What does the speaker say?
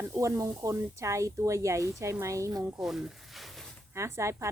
อ้วนมงคลชัยตัวใหญ่ใช่ไหมมงคล ฮะสายพันธุ์